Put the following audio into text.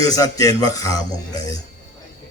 ชัดเจนว่าขาหม่องใด